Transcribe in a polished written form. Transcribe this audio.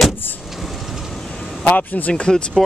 Options include sport.